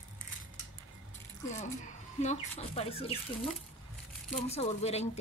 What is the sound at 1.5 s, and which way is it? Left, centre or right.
A woman's voice, left.